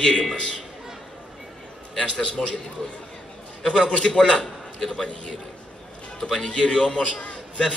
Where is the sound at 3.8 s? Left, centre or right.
Left.